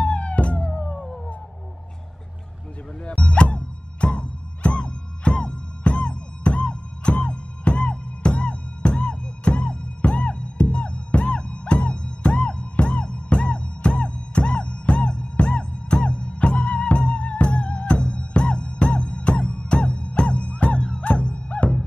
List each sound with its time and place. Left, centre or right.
0.0 s music: left
3.2 s music: left